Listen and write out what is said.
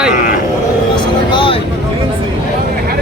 ভাই।